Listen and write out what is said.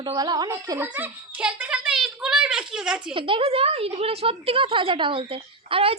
ছোটবেলা অনেক খেলেছি। খেলতে খেলতে ইটগুলোই বেঁকিয়ে গেছে। দেখে যা ইটগুলো, সত্যি কথা যেটা বলতে। আর ওই।